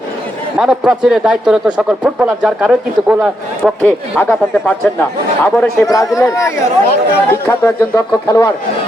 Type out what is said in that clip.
মানব প্রাচীরের দায়িত্বরত সকল ফুটবলার, যার কারণে কিন্তু গোলার পক্ষে আঘাত আনতে পারছেন না। আবারও সেই ব্রাজিলের বিখ্যাত একজন দক্ষ খেলোয়াড়।